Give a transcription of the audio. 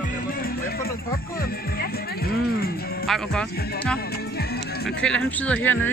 Må jeg få noget popcorn? Ej, hvor godt. Nå. Men Kjeld, han sidder hernede.